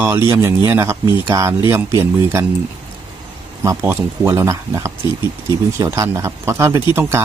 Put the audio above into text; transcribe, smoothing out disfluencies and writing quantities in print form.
เลี่ยมอย่างนี้นะครับ มีการเลี่ยมเปลี่ยนมือกัน มาพอสมควรแล้วนะครับสีผึ้งเขียวท่านนะครับ เพราะท่านเป็นที่ต้องการ